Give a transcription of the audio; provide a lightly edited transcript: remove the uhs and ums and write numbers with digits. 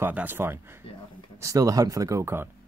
Card, that's fine. Yeah, I don't care. Still the hunt for the gold card.